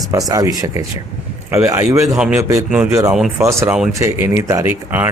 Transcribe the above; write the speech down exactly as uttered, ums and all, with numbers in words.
આસપાસ આવી શકે છે. હવે આયુર્વેદ હોમિયોપેથનું જે round, first round છે, એની તારીખ આઠ.